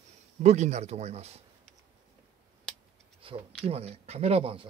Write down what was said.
武器になると思います。そう、今ね、カメラマンさ